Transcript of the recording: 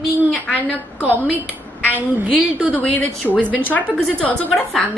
And a comic angle to the way that show has been shot, because it's also got a family